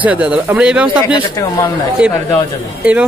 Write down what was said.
দেওয়া যাবে। আমরা এই ব্যবস্থা আপনি 1000 টাকা মাল নাই, দেওয়া যাবে। এই।